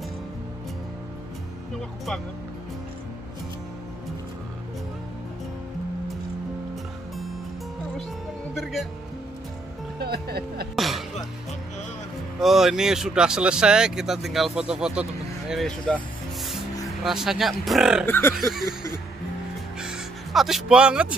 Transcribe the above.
Nyowak banget. Harus mundur kayak. Oh, ini sudah selesai, kita tinggal foto-foto teman. Ini sudah rasanya ber. Atis banget.